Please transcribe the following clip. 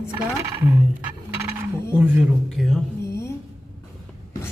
온수가? 네. 온수 열어볼게요. 네.